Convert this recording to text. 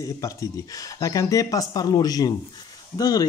et partie D. لكن D passe par l'origine. دغري.